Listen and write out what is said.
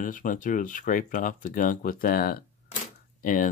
I just went through and scraped off the gunk with that. And